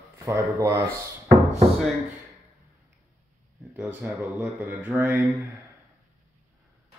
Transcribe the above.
Fiberglass sink. It does have a lip and a drain.